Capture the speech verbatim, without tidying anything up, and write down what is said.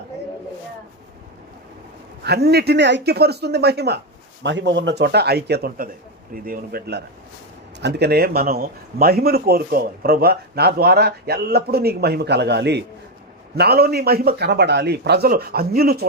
అన్నిటినీ ఐక్యపరుస్తుంది మహిమ. మహిమ ఉన్న చోట ఐక్యత ఉంటుంది ప్రియ దేవుని బిడ్డలారా. అందుకనే మనం మహిమను కోరుకోవాలి. ప్రభా, నా ద్వారా ఎల్లప్పుడూ నీకు మహిమ కలగాలి, నాలో నీ మహిమ కనబడాలి, ప్రజలు అన్యులు.